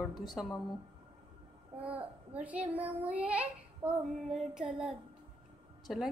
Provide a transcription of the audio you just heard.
और दूसरा मामू? वैसे मामू है वो चला। चला।